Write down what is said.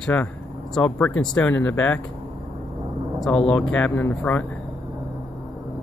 It's all brick and stone in the back. It's all log cabin in the front.